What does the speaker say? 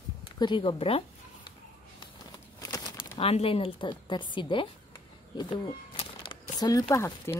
ಕುರಿ ಗೊಬ್ಬರ ಆನ್ಲೈನಲ್ಲಿ ತರಿಸಿದ್ದೆ. ಇದು ಸ್ವಲ್ಪ ಹಾಕ್ತೀನಿ.